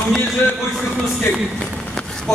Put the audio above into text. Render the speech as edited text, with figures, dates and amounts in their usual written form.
Żołnierze Wojska Polskiego.